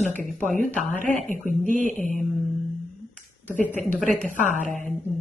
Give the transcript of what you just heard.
Che vi può aiutare e quindi dovrete fare.